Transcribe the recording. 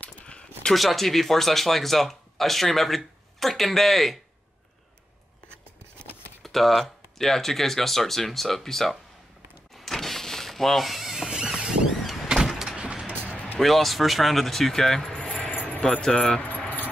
Twitch.tv/flyinggazelle. I stream every freaking day. But yeah, 2K is gonna start soon, so peace out. Well, we lost first round of the 2K, but